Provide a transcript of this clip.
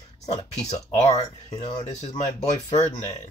It's not a piece of art, you know. This is my boy Ferdinand.